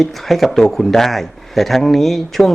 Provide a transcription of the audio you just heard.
ให้กับตัวคุณได้ แต่ทั้งนี้ช่วง